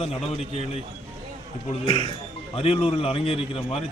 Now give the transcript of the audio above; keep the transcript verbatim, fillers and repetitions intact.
நடவடிக்கைகளை இப்பொழுது அரியலூரில் அரங்கேறிக்கிற மாதிரி.